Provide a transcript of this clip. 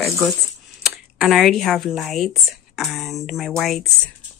I got, and I already have light and my white.